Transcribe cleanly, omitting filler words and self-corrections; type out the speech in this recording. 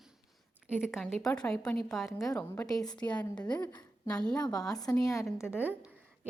இது கண்டிப்பாக ட்ரை பண்ணி பாருங்கள். ரொம்ப டேஸ்டியாக இருந்தது, நல்லா வாசனையாக இருந்தது.